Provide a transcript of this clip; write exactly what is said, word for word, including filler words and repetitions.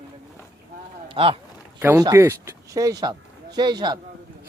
আহ, কেমন টেস্ট? সেই স্বাদ, সেই স্বাদ।